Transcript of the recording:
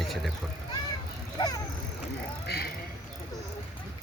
দেখুন।